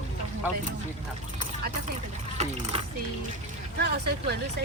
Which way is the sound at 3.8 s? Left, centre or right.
Right.